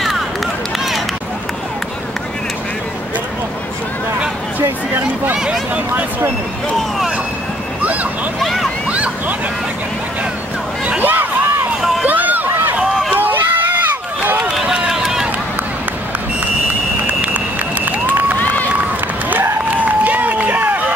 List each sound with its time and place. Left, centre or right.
0.7 s run: centre
4.6 s a sound: right
7.8 s a sound: right
8.4 s vehicle: centre
11.0 s a sound: right
13.2 s run: right
14.5 s run: centre
17.0 s run: right
18.4 s run: left
19.8 s run: right